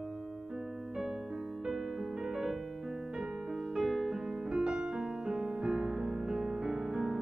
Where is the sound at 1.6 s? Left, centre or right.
Centre.